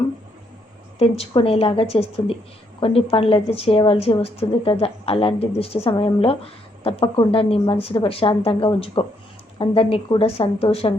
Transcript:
తెంచుకునేలాగా చేస్తుంది. కొన్ని పనులైతే చేయవలసి వస్తుంది కదా. అలాంటి దుష్ట సమయంలో తప్పకుండా నీ మనసును ప్రశాంతంగా ఉంచుకో. అందరినీ కూడా సంతోషంగా.